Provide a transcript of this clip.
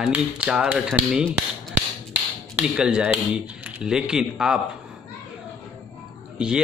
यानी 4 अठन्नी निकल जाएगी। लेकिन आप ये